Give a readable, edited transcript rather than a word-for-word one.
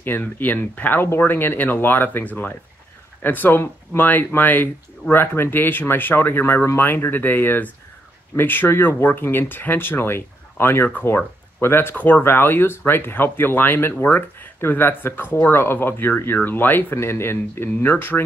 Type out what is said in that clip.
In paddleboarding and in a lot of things in life. And so my recommendation, my shout out here, my reminder today is make sure you're working intentionally on your core. Well, that's core values, right? To help the alignment work. That's the core of your life and nurturing.